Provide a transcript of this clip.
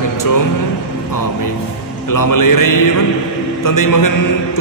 ஆமென். எல்லாம் வல்ல இறைவன் தந்தை, மகன்,